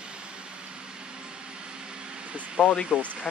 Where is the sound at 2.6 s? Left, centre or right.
Right.